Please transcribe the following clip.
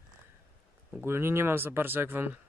Ogólnie nie mam za bardzo jak wam